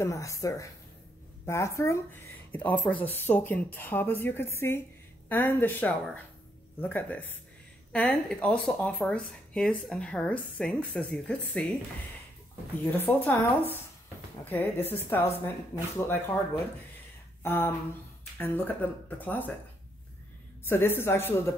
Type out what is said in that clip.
The master bathroom. It offers a soaking tub, as you could see, and a shower. Look at this. And it also offers his and her sinks, as you could see. Beautiful tiles. Okay, this is tiles meant to look like hardwood. And look at the closet. So this is actually the